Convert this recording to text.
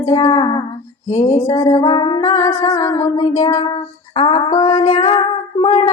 द्या, हे सर्वांना सांगून द्या. आपल्या.